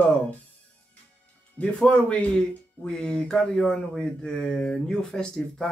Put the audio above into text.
So, before we carry on with the new festive